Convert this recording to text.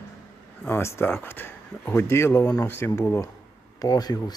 Ось так от. Гуділо воно, всім було пофігу.